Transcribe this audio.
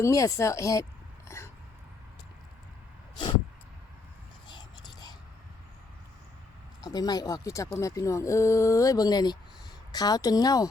เมียซะแฮ เอาใบไม้ออกอยู่จ้ะพ่อแม่พี่น้องเอ้ยเบิ่งแน่นี่ ขาวจนเงา